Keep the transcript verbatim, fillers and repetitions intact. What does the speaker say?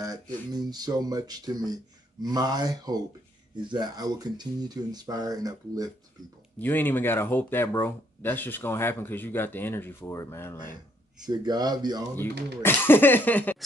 It means so much to me. My hope is that I will continue to inspire and uplift people. You ain't even gotta hope that, bro. That's just gonna happen 'cause you got the energy for it, man. Like, To God be all the you. glory.